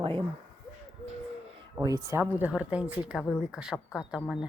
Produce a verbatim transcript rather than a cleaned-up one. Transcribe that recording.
Ой, і ця буде гортензійка велика шапка там у мене.